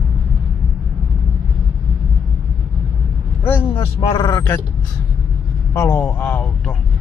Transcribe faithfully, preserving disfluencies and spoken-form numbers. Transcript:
Rengasmarket, paloauto.